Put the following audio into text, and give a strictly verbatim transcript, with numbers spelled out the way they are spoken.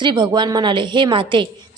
श्री भगवान म्हणाले, हे माते.